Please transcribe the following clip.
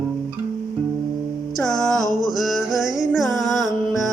เจ้าเอ๋ยนางนา